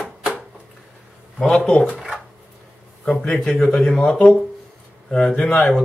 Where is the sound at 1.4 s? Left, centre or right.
Centre.